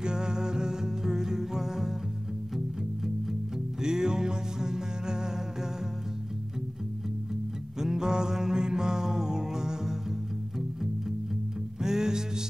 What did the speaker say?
Got a pretty wife, the only thing that I got, been bothering me my whole life. Mr.